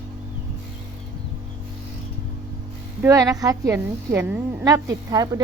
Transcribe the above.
ด้วยนะคะ เขียนแนบติดท้ายไป